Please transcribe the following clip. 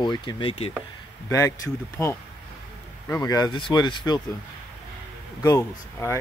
It can make it back to the pump. Remember guys, this is where this filter goes.